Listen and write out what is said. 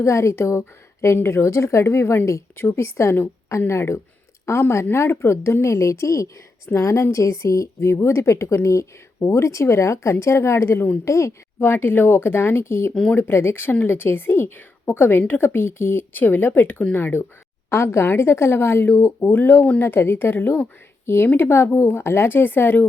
గారితో 2 రోజులు గడువు ఇవ్వండి, చూపిస్తాను అన్నాడు. ఆ మర్నాడు ప్రొద్దున్నే లేచి స్నానం చేసి విభూది పెట్టుకుని ఊరి చివర కంచెరగాడిదలు ఉంటే వాటిలో ఒకదానికి 3 ప్రదక్షిణలు చేసి ఒక వెంట్రుక పీకి చెవిలో పెట్టుకున్నాడు. ఆ గాడిద కలవాళ్ళు, ఊళ్ళో ఉన్న తదితరులు, ఏమిటి బాబు అలా చేశారు?